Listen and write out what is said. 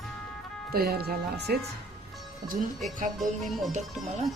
तयार झाला. असेच अजून एखाद दोन मी मोदक तुम्हाला.